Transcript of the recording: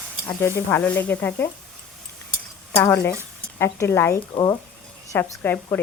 আর যদি ভালো লেগে থাকে তাহলে একটি লাইক ও সাবস্ক্রাইব করে।